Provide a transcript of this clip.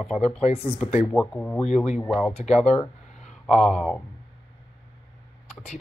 Other places, but they work really well together.